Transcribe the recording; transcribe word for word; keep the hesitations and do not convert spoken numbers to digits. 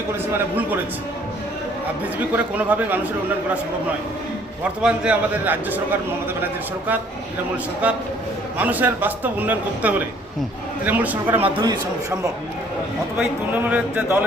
করেছি মানে ভুল করেছি। আর বিজেপি করে কোনোভাবেই মানুষের উন্নয়ন করা সম্ভব নয়। বর্তমান যে আমাদের রাজ্য সরকার, মমতা ব্যানার্জির সরকার, তৃণমূল সরকার, মানুষের বাস্তব উন্নয়ন করতে হলে তৃণমূল সরকারের মাধ্যমেই সম- সম্ভব। অথবা এই তৃণমূলের যে দল।